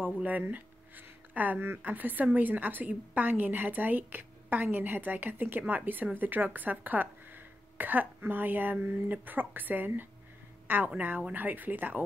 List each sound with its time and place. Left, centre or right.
0.0 s speech: right